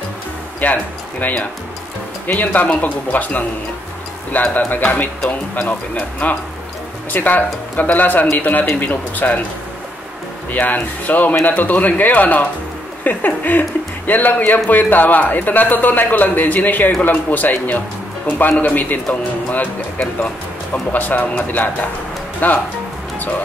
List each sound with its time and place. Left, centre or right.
0.6 s speech: left
10.5 s speech: left
20.9 s speech: left